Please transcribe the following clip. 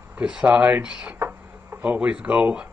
The sides always go.